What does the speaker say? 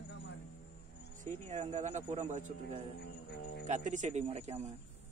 Senior அங்கே தான்டா பூரா பதிச்சுட்ருக்காரு, கத்திரி செடி முளைக்காம.